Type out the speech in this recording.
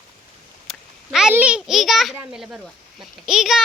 ಅಲ್ಲಿ ಈಗ ಆಮೇಲೆ ಬರುವ ಮತ್ತೆ. ಈಗ.